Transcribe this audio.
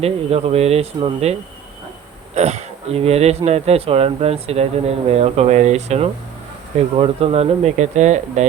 ఇది ఒక వేరియేషన్ ఉంది. ఈ వేరియేషన్ అయితే చూడండి ఫ్రెండ్స్, ఇదైతే నేను ఒక వేరియేషన్ మీకు కొడుతున్నాను. మీకైతే.